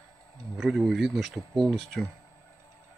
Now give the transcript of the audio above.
Вроде бы видно, что полностью.